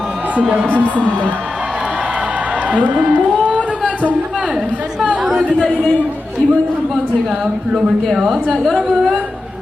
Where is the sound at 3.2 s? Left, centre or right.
Right.